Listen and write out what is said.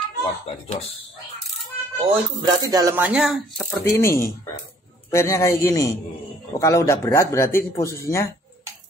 Kuat dan jos. Oh, itu berarti dalemannya seperti ini. Pernya kayak gini. Oh, kalau udah berat berarti posisinya.